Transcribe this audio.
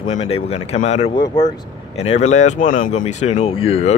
Women, they were going to come out of the woodworks, and every last one of them going to be saying, oh yeah, I